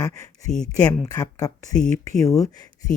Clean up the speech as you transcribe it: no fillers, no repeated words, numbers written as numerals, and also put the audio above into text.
สีแจ่มครับกับสีผิวสี